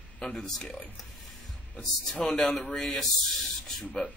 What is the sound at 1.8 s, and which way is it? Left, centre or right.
A man's voice, centre.